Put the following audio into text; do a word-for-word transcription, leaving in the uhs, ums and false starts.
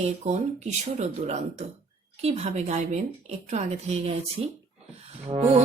কোন কিশোর দুরন্ত। কিভাবে গাইবেন একটু আগে থেকে গাইছি। ও।